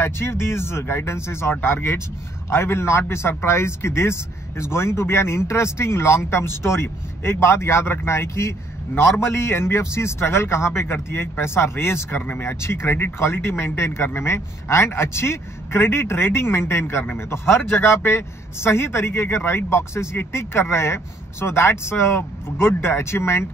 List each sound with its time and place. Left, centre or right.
0.0 s a man's voice: left